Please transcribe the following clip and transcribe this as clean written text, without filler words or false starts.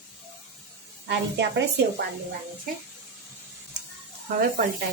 આ રીતે આપણે સેવ પાડી લેવાની છે. હવે પલટાઈ.